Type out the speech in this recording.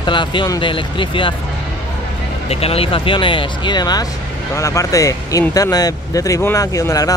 Instalación de electricidad, de canalizaciones y demás. Toda la parte interna de tribuna, aquí donde la grada.